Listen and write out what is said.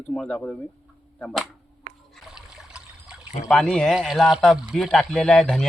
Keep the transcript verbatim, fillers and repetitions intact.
तुम्हाला दाखवतो मी, थांबा. ही पाणी आहे, याला आता बी टाकलेलं आहे धनिया.